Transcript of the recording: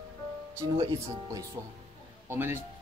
经费一直萎缩，我们的。